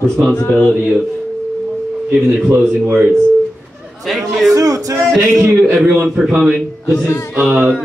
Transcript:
Responsibility of giving their closing words. Thank you. Thank you, everyone, for coming. This is